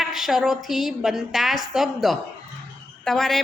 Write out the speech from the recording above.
અક્ષરોથી બનતા શબ્દ તમારે.